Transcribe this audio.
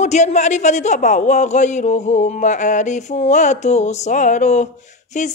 Kemudian ma'rifat itu apa? Wa ghairuhu ma'arifu wa tusaruh fi.